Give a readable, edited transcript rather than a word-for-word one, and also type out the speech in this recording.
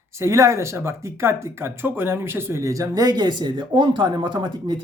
Sevgili arkadaşlar bak dikkat dikkat, çok önemli bir şey söyleyeceğim. LGS'de 10 tane matematik neti